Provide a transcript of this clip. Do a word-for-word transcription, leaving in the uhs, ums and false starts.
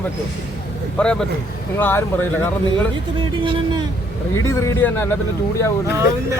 പറ്റുമോ? പറയാൻ പറ്റുമോ? നിങ്ങൾ ആരും പറയില്ല. കാരണം നിങ്ങൾ three D three D തന്നെ അല്ല, പിന്നെ ടു ഡി ആവൂല.